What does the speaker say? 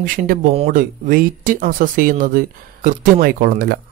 മെഷീന്റെ board wait assess ചെയ്യുന്നത് കൃത്യമായിക്കൊള്ളുന്നില്ല.